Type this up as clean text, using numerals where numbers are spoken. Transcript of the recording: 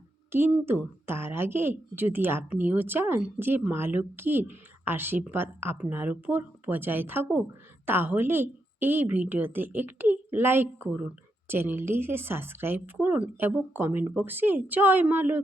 কিন্তু তার আগে যদি আপনিও চান যে মা লক্ষ্মীর আশীর্বাদ আপনার উপর বজায় থাকুক, তাহলে এই ভিডিওতে একটি লাইক করুন, চ্যানেলটিকে সাবস্ক্রাইব করুন এবং কমেন্ট বক্সে জয় মা লক্ষ্মী।